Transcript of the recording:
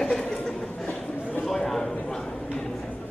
Az anyád.